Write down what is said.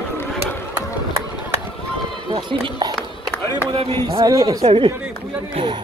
Merci. Allez mon ami, allez, salut. Allez, faut y aller.